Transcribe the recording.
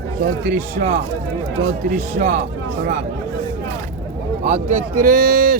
3400, 3400 সরান। আর 33।